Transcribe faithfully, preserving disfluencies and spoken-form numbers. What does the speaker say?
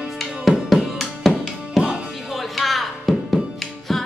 Off the whole heart.